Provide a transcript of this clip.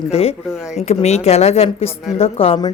ఇంకా మీకు ఎలా కనిపిస్తుందో కామెంట్.